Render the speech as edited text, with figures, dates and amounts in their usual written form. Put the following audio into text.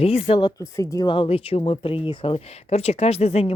Різала тут сиділа, аличу, ми приїхали. Коротше, кожен.